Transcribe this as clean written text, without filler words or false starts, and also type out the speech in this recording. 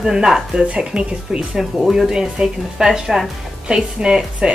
Other than that, the technique is pretty simple. All you're doing is taking the first strand, placing it so it